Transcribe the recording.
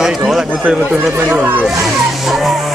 On tadyhle to hrát nemůžu, že jo.